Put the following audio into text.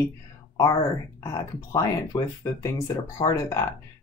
are compliant with the things that are part of that.